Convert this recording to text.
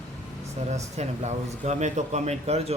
સરસ છે ને બ્લાઉઝ? ગમે તો કમેન્ટ કરજો.